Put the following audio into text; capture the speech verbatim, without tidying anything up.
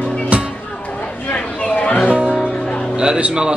Uh, this is my last.